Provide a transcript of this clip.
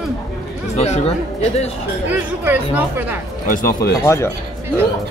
It's not sugar? It is sugar. This sugar is not for that. Oh, it's not for this. 花椒。